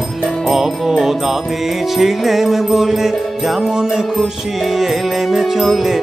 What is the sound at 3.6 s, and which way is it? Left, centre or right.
Music, centre.